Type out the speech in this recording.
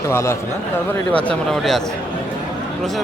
ভালো আছে না, তারপরে এটি বাচ্চা মোটামুটি আছে।